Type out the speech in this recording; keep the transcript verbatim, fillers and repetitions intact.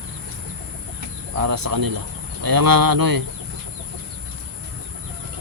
Para sa kanila. Kaya nga ano eh.